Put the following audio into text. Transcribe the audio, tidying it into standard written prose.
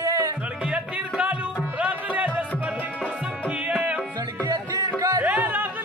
زړګیه تیر کالو راغلی د سپرلي موسم کې. زړګیه تیر کالو. راغلی.